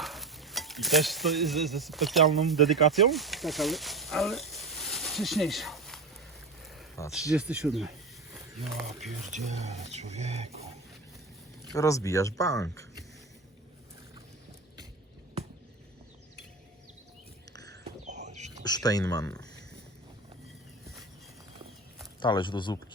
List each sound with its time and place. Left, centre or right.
0.0 s stir: centre
6.7 s a sound: centre
7.3 s speech: centre
9.0 s speech: centre
9.3 s speech: right
11.7 s speech: centre
17.7 s whispering: right
18.6 s speech: centre
22.2 s speech: centre